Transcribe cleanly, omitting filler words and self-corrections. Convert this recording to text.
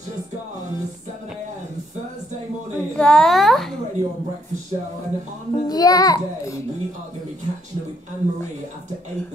Just gone 7 a.m. Thursday morning. On the Radio 1 Breakfast Show, and on today we are going to be catching up with Anne-Marie after 8.